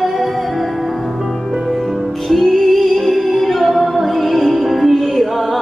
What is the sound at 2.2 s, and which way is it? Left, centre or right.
Music, centre.